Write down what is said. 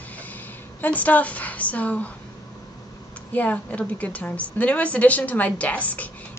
And stuff, so yeah, it'll be good times. The newest addition to my desk